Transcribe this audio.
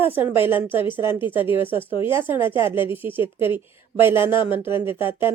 हा सण बैलांचा विश्रांतीचा दिवस असतो. या सणाच्या आदल्या दिवशी शेतकरी बैलांना आमंत्रण देतात. त्यांना.